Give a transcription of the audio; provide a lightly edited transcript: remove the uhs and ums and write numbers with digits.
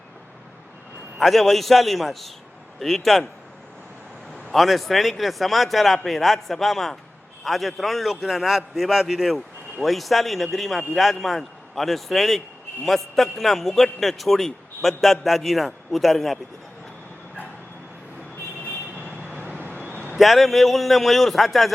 આજે વૈશાલીમાં જ રિટર્ન અને શ્રેણિકને સમાચાર આપે રાજસભામાં, આજે ત્રણ લોકના નાથ દેવાધિદેવ વૈશાલી નગરીમાં બિરાજમાન, અને શ્રેણિક મસ્તકના મુગટને છોડી બધા જ દાગીના ઉતારીને આપી દીધા. ત્યારે મેહુલને મયુર સાચા.